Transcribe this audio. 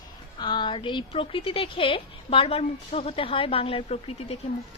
আর এই প্রকৃতি দেখে বারবার মুগ্ধ হতে হয়, বাংলার প্রকৃতি দেখে মুগ্ধ।